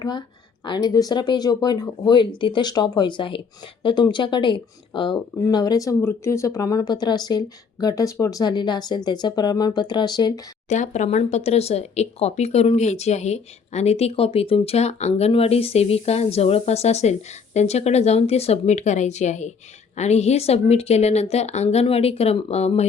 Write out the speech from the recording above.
आणि दुसरा page open होईल तिथे स्टॉप व्हायचं आहे. तर तुमच्याकडे नवऱ्याचं मृत्यूचं प्रमाणपत्र असेल, घटस्फोट झालेला असेल त्याचं प्रमाणपत्र असेल, त्या प्रमाणपत्राचं एक कॉपी करून घ्यायची आहे आणि ती कॉपी तुमच्या अंगणवाडी सेविका जवळपास असेल त्यांच्याकडे जाऊन ती सबमिट करायची आहे. आणि हे सबमिट केल्यानंतर अंगणवाडी.